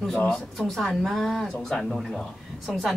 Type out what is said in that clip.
หนูสงสารมาก สงสารนนท์เหรอ สงสาร